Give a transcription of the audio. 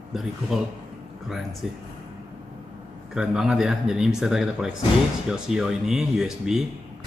Dari gold, keren sih. Keren banget ya. Jadi ini bisa kita koleksi Xiaoxio ini USB.